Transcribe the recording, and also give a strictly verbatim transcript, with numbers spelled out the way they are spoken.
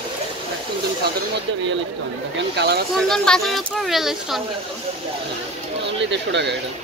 কুন্দন পাথরের মধ্যে real stone, দেখেন কালার আছে। কুন্দন পাথরের উপর রিয়েল স্টোন কিন্তু। অনলি দেড়শো টাকা এটা।